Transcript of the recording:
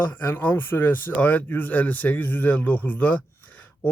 En'am suresi ayet 158-159'da.